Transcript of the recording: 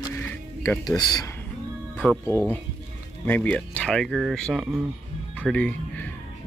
Got this purple, maybe a tiger or something. Pretty.